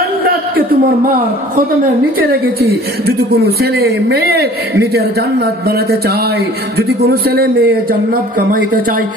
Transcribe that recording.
জান্নাতকে তোমার মার কদমের নিচে রেখেছি। যদি কোনো ছেলে মেয়ে নিজের জান্নাত বানাতে চায়, যদি কোনো ছেলে মেয়ে জান্নাত কামাইতে চায়।